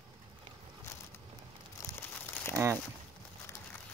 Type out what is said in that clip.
ស្អាត។